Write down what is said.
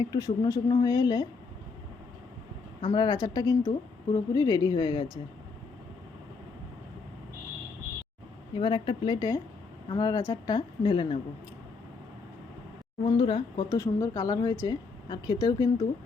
একটু শুকনো শুকনো হয়ে এলে আমড়ার আচারটা কিন্তু পুরোপুরি রেডি হয়ে গেছে। এবার একটা প্লেটে আমড়ার আচারটা ঢেলে নেব। বন্ধুরা, কত সুন্দর কালার হয়েছে আর খেতেও কিন্তু।